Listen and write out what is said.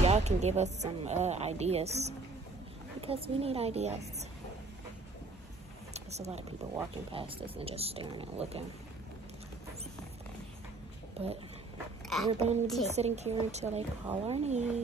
Y'all can give us some ideas because we need ideas. There's a lot of people walking past us and just staring and looking. But we're going to be sitting here until they call our name.